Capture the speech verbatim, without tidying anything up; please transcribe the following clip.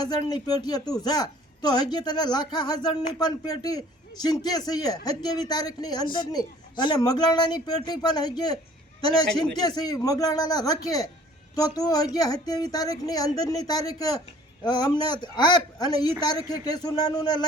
હાજરની પેટીએ તું જા તો હજી તને લાખા હાજરની પણ પેટી ચિંતે સહીએ સત્યાવી તારીખની અંદરની, અને મગલાણાની પેટી પણ હજી તને ચિંતે સહી મગલાણાના રખે તો તું હજી સત્યાવી તારીખની અંદરની તારીખ અ, અમને આપ અને એ તારીખે કેસુનાનુને.